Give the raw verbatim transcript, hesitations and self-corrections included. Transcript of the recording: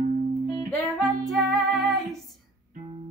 There are days.